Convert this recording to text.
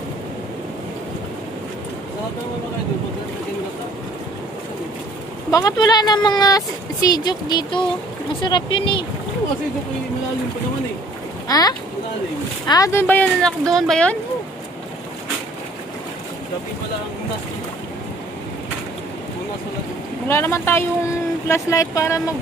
Sarap naman mga idol, pag naging gata. Bakit wala na mga sijuk dito? Masarap yun eh. Oo, kasi ito ko malalim pa naman eh. Ah? Malalim. Ah, doon ba yun, anak? Doon ba yun? Gabi pala ang unas. Unas wala. Wala naman tayong flashlight para mag